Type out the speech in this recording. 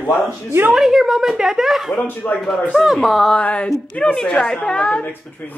Why don't you sing? You don't want to hear Mama and Dada? What don't you like about our singing? Come on. You don't need your iPad. People say I sound like a mix between